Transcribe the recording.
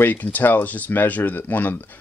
Way you can tell is just measure that one of